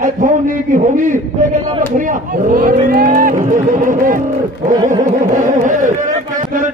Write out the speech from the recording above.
ایتھوں نہیں کی ہو گئی تے گلاں وکھریاں۔